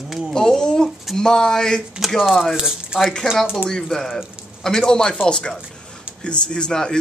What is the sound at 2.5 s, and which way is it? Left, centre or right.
Speech, centre.